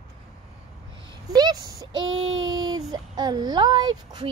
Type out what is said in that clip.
This is a live.